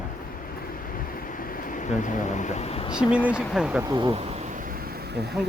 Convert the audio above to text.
이런 생각합니다. 시민의식 하니까 또 한국.